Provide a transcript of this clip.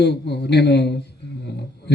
నేను.